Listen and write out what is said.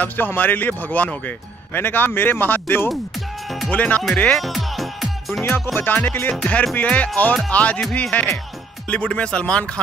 तब से हमारे लिए भगवान हो गए। मैंने कहा मेरे महादेव भोलेनाथ मेरे दुनिया को बचाने के लिए जहर पिए और आज भी हैं। बॉलीवुड में सलमान खान।